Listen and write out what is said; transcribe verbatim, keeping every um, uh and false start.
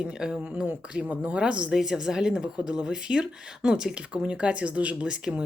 Ну, крім одного разу, здається, взагалі не виходила в ефір, ну, тільки в комунікації з дуже близькими.